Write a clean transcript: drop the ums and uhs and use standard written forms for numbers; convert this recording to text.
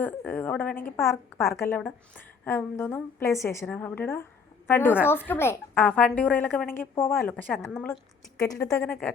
അവിടെ വേണമെങ്കിൽ പാർക്കല്ല, അവിടെ എന്തോന്നു പ്ലേ സ്റ്റേഷൻ, അവിടെ ഫണ്ടൂറ. Soft play. ആ, ഫണ്ടൂറയിലൊക്കെ വേണമെങ്കിൽ പോകാമല്ലോ. പക്ഷെ അങ്ങനെ നമ്മൾ ടിക്കറ്റ് എടുത്ത് അങ്ങനെ.